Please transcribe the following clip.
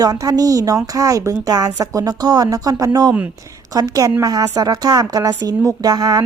รธานี หนองคาย บึงกาฬ สกลนคร นครพนม ขอนแก่น มหาสารคาม กาฬสินธุ์ มุกดาหาร